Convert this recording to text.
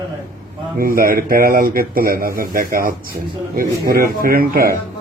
এটা প্যারালাল করে তোলেন, আপনার দেখা হচ্ছে ওই উপরের ফ্রেমটা।